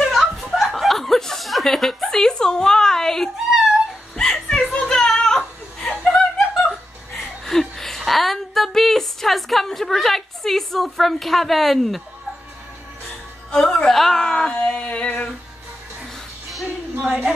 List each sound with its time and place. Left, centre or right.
0.0 s chuckle: centre
4.1 s music: centre
7.2 s a sound: centre
13.5 s a woman's voice: centre
14.9 s a sound: left
16.6 s music: right